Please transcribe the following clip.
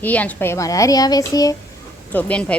હિયાંશભાઈ અમારે હારી આવે છે. જો બેનભાઈ.